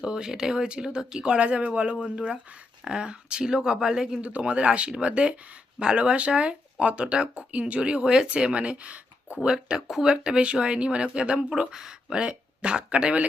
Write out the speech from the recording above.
তো সেটাই হয়েছিল। তো কি করা যাবে বলো বন্ধুরা, ছিল কপালে, কিন্তু তোমাদের আশীর্বাদে ভালোবাসায় অতটা ইনজুরি হয়েছে, মানে খুব একটা বেশি হয়নি, মানে একদম পুরো মানে ধাক্কাটা।